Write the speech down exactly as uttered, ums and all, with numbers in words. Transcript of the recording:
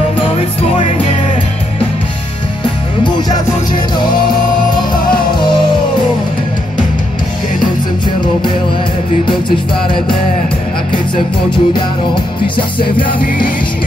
Obnoviť spojenie muža so ženou. Keď to chcem čierno-biele, ty to chceš farebné. A keď chcem počuť áno, ty zase vravíš.